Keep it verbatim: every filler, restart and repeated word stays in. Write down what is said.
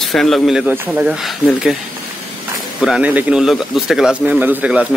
Friend लोग मिले तो अच्छा लगा मिलके, पुराने, लेकिन उन लोग दूसरे क्लास में हैं, मैं दूसरे क्लास में।